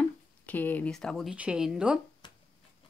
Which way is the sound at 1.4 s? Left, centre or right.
Centre.